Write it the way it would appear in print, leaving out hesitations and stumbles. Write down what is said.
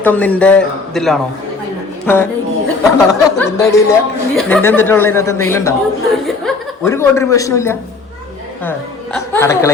മൊത്തം നിന്റെ ഇതിലാണോ? നിന്റെ അടിയില്ല? നിന്റെ എന്തിട്ടുള്ള ഇതിനകത്ത് എന്തെങ്കിലും ഉണ്ടോ? ഒരു കോൺട്രിബ്യൂഷനും ഇല്ല. അടുക്കള.